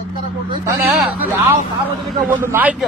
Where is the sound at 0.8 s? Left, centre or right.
Centre.